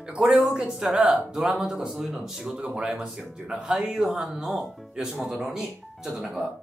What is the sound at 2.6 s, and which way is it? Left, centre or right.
Speech, centre.